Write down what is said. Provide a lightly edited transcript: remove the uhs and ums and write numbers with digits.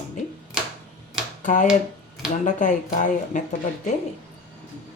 కాయ దొండకాయ కాయ మెత్తబడితే.